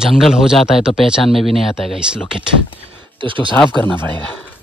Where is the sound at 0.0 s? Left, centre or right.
Centre.